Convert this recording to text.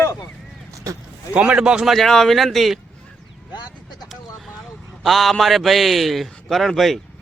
Comment બોક્સમાં જણાવવા વિનંતી. આ અમારે ભાઈ કરણભાઈ.